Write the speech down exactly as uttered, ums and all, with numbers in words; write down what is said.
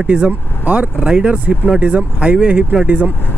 Or riders hypnotism, highway hypnotism.